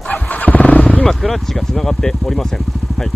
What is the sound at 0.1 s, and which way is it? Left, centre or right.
Vehicle, left.